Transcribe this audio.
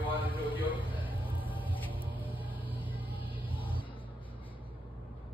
One in Tokyo.